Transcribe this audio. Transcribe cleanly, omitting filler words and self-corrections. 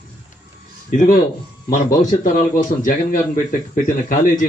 ఇదిగో మన భవిష్యత్ తరాల కోసం జగన్ గారిని పెట్టిన కాలేజీ.